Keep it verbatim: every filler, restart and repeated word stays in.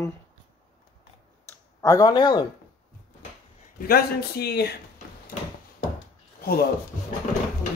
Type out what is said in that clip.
I got an heirloom. If you guys didn't see, hold up.